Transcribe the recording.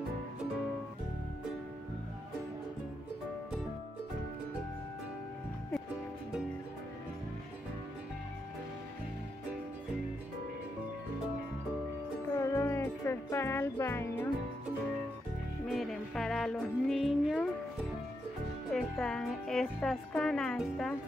Todo esto es para el baño. Miren, para los niños están estas canastas.